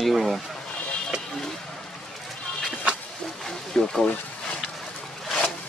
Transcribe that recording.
យូរជួកូន។